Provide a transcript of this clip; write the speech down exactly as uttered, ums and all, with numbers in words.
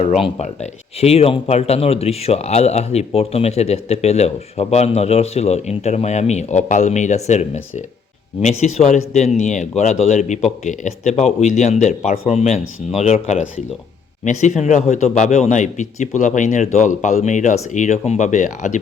রং পাল্টায়। সেই রং পাল্টানোর দৃশ্য আল আহলি পোর্তো ম্যাচে দেখতে পেলেও সবার নজর ছিল ইন্টার মায়ামি ও পালমেইরাসের ম্যাচে। মেসি সুয়ারেসদের নিয়ে গড়া দলের বিপক্ষে এস্তেভাও উইলিয়ানদের পারফরম্যান্স নজরকাড়া ছিল। মেসি ফ্যানরা হয়তো ভাবেও নাই পিচ্চি পোলাপাইনের দল পালমেইরাস এইরকমভাবে।